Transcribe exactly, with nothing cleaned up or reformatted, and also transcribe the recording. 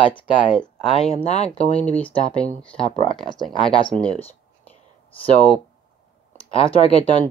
But guys, I am not going to be stopping stop broadcasting. I got some news. So, after I get done